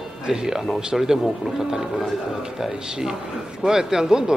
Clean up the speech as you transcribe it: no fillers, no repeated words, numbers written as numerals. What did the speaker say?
ぜひお一人でも多くの方にご覧いただきたいし、加えてどんどん。